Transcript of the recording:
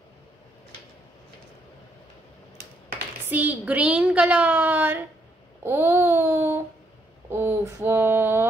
See green color. O. O for